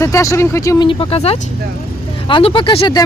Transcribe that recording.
Це те, що він хотів мені показати? Да. А ну покажи, де.